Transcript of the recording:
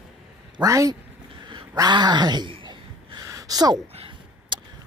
Right? Right. So,